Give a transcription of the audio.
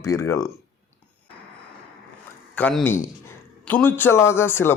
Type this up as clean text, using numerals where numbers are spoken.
கன்னி, துணிச்சலாக சில